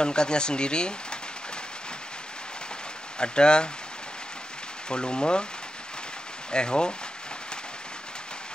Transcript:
Soundcardnya sendiri ada volume, echo.